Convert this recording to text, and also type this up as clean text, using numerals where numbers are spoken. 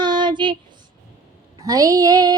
હૈયે.